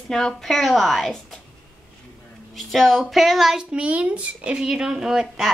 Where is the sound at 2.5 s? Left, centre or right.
Centre.